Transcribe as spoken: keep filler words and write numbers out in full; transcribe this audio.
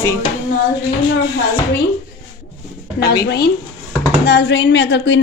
ये नाजरीन और हाजरीन, नाजरीन नाजरीन में अगर कोई।